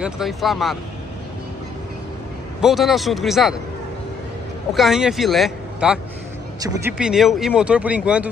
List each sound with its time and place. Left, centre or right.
0.0 s speech: centre
2.6 s speech: centre
4.7 s speech: centre